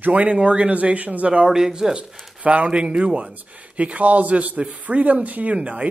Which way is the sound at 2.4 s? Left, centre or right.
Right.